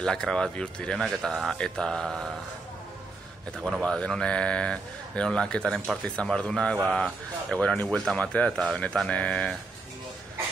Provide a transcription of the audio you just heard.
Lakra bat bihurtu direnak eta bueno, ba, denon lanketaren parte izan behar dunak, ba, egoera honi buelta ematea eta benetan.